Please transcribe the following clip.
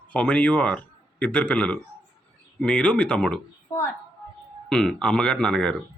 How many you are? ఇద్దరు పిల్లలు, మీరు, మీ తమ్ముడు. 4. అమ్మగారు, నాన్నగారు.